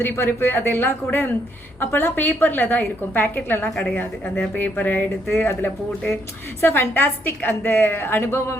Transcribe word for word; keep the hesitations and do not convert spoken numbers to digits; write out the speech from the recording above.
பருப்பு அதெல்லாம் கூட அப்போல்லாம் பேப்பரில் தான் இருக்கும், பேக்கெட்லலாம் கிடையாது. அந்த பேப்பரை எடுத்து அதில் போட்டு, ஸோ ஃபண்டாஸ்டிக் அந்த அனுபவம்.